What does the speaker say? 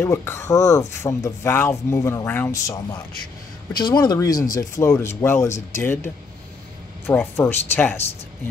They were curved from the valve moving around so much, which is one of the reasons it flowed as well as it did for our first test.